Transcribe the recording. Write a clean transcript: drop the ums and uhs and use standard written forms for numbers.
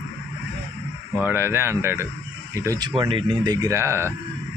వాడు అదే అంటాడు, ఇటు వచ్చి పోండి ఇటు నుంచి దగ్గర.